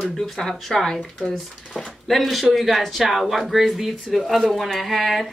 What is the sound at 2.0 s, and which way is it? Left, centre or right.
Speech, centre.